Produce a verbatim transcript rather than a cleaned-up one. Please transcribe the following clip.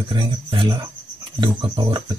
करेंगे। पहला दो का पावर।